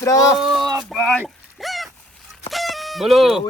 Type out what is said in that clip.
ઓ ભાઈ. બોલો.